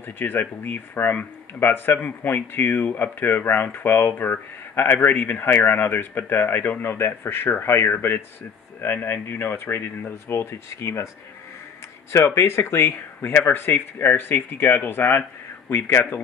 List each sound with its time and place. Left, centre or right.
0.0 s speech: left
12.4 s speech: left